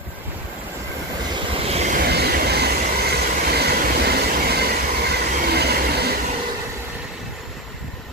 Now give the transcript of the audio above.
(no speech)